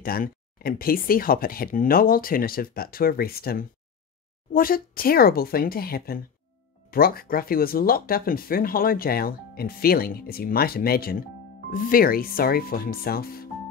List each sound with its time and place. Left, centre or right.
0.0 s speech: left